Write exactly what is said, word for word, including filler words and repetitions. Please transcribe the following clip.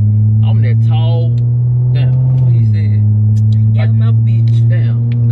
I'm that tall. Damn, what he said? Yeah, mouth bitch. Damn.